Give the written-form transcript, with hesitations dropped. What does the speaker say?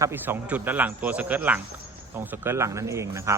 ครับอีก 2 จุดด้านหลังตัวสเกิร์ตหลังตรงสเกิร์ตหลังนั่นเองนะครับ